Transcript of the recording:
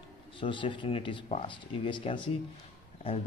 So safety net is passed. You guys can see. And